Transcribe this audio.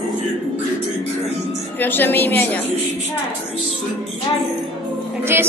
Ukrytej krainy. Wiążemy imienia. Zawiesić tutaj swe imię. A gdzie jest